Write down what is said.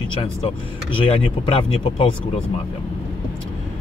Często, że ja niepoprawnie po polsku rozmawiam.